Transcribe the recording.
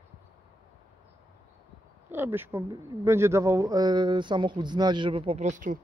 Będzie dawał samochód znać, żeby po prostu.